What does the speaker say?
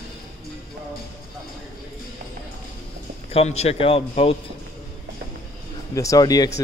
Come check out both this RDX